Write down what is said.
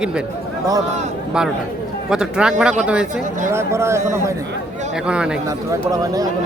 কিনবেন? 12টা। 12টা। কত ট্রাক ভাড়া কত হয়েছে? ট্রাক ভাড়া এখনো হয়নি। এখন হয় নাই? না, ট্রাক ভাড়া হয়নি এখন।